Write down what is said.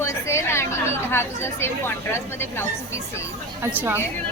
असेल आणि हा तुझा सेम कॉन्ट्रास्टमध्ये ब्लाऊज पीस येईल.